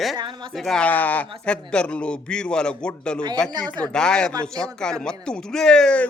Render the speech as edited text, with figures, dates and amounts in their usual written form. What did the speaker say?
ఇక పెద్దర్లు, బీరువాలు, గుడ్డలు, బకెట్లు, డాయర్లు, సొక్కాలు మొత్తం ఉతుకుడే.